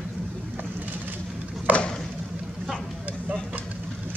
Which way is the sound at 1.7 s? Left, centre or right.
Right.